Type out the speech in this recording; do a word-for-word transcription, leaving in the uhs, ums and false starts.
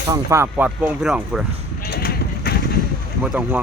ท้องฟ้าปลอดโปร่งพี่น้องพุ่นน่ะ บ่ต้องห่วง